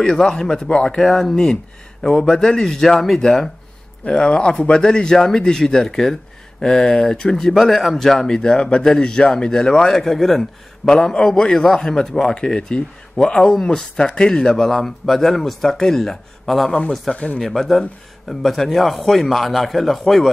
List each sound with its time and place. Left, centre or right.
0.0 s a man's voice: centre
0.9 s speech: centre
4.0 s a man's voice: left
9.9 s speech: centre; by 11.5 s left
11.5 s a man's voice: centre